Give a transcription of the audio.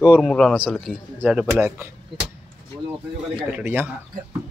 Pure मुर्रा नस्ल की Z black कटड़ियाँ।